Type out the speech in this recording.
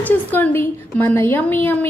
చూసుకోండి మన యమ్మీ యమ్మీ.